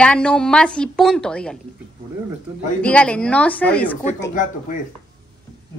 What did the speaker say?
Ya no más y punto, dígale. Pues por eso le estoy diciendo. Dígale, no se discute. Usted con gato, pues.